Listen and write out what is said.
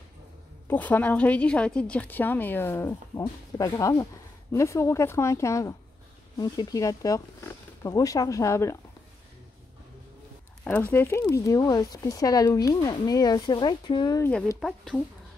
Pour femmes. Alors j'avais dit que j'arrêtais de dire tiens, mais bon, c'est pas grave. 9,95 €. Donc épilateur rechargeable. Alors je vous avais fait une vidéo spéciale Halloween, mais c'est vrai qu'il n'y avait pas tout.